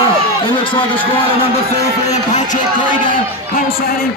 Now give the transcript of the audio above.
It looks like it's rider number 4 for them, Patrick Krieger, pulsating.